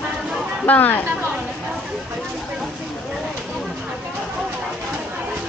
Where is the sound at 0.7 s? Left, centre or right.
Left.